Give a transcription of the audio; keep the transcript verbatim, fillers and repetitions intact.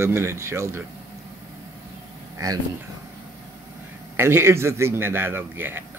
Women and children. And and here's the thing that I don't get.